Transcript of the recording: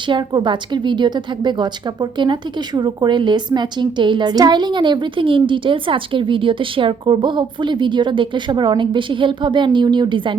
Share করবো। আজকের ভিডিওতে থাকবে গজ কাপড় কেনা থেকে শুরু করে lace matching, tailoring, styling and everything in details আজকের ভিডিওতে শেয়ার করব। হোপফুলি ভিডিওটা দেখলে সবার অনেক বেশি হেল্প হবে আর new new design.